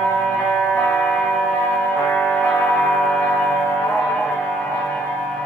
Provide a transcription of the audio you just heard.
(no speech)